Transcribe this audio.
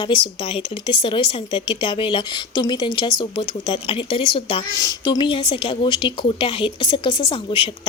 सुद्धा आहेत आणि ते सरळ सांगतात की त्यावेळेला तुम्ही त्यांच्यासोबत होतात आणि तरीसुद्धा तुम्ही या सगळ्या गोष्टी खोट्या आहेत असं कसं सांगू शकता?